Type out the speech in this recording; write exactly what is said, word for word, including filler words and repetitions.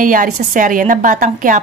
Nangyayari sa serye na Batang Quiapo.